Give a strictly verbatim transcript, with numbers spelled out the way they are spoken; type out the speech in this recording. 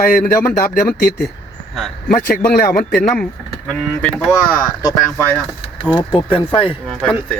เดี๋ยวมันดับเดี๋ยวมันติดดิ ใช่ มาเช็คเบิ่งแล้วมันเป็นน้ำ มันเป็นเพราะว่าตัวแปลงไฟครับ อ๋อปบแปลงไฟ ตัวแปลงไฟมันเสีย